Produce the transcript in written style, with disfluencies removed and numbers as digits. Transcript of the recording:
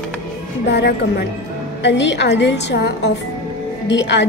Bara Kaman. Ali Adil Shah of the